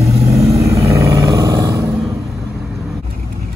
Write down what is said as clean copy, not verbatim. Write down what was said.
(no speech)